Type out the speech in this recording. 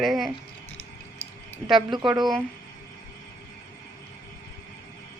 W করো।